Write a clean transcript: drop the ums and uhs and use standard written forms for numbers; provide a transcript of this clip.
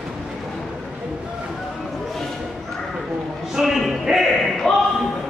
正面礼。